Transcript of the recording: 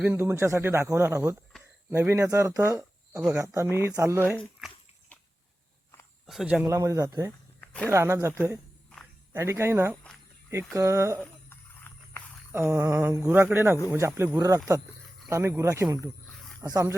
नवीन तुमच्यासाठी दाखवणार आहोत. नवीन याचा अर्थ बघा, आता मी चाललो आहे असं जंगलामध्ये जातो आहे, ते रानात जातो आहे. त्या ठिकाणी ना एक गुराकडे ना, म्हणजे आपले गुरं राखतात, तर आम्ही गुराखी म्हणतो असं आमचं.